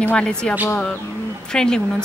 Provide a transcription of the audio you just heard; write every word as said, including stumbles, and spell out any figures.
उहाँले चाहिँ अब फ्रेन्डली हुनुहुन्छ।